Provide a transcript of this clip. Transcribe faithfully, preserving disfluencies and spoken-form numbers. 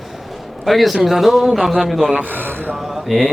알겠습니다. 너무 감사합니다, 오늘. 감사합니다. 예.